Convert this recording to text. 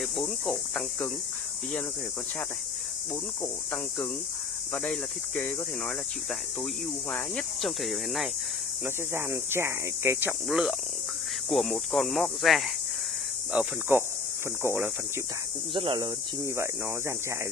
Bốn cổ tăng cứng, quý em có thể quan sát này, bốn cổ tăng cứng. Và đây là thiết kế có thể nói là chịu tải tối ưu hóa nhất trong thời điểm hiện nay. Nó sẽ dàn trải cái trọng lượng của một con móc ra ở phần cổ. Phần cổ là phần chịu tải cũng rất là lớn, chính vì vậy nó dàn trải.